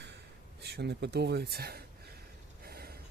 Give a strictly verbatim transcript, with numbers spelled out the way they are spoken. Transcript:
Що не подобається.